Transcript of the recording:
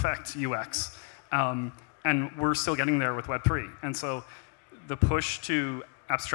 Affect UX. And we're still getting there with Web3. And so the push to abstract